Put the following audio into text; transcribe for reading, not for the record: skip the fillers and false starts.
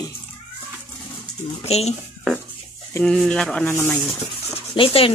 Okay. Pinlaruan na naman yun. Later.